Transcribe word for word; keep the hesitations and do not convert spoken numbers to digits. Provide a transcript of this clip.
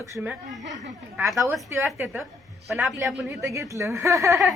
लक्ष्म्या आता वस्ती वाजते तर, पण आपले आपण इथं घेतलं.